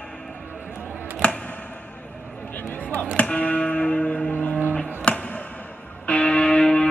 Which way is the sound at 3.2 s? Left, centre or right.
Left.